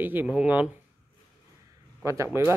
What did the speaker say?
Gì mà không ngon. Quan trọng mấy bác.